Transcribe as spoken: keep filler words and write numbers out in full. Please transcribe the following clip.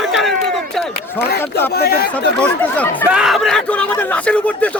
সরকারের পদত্যাগ। সরকার তো আপনাদের সাথে বসতে চাচ্ছে। না, আমরা এখন আমাদের লাশের উপর দিয়ে।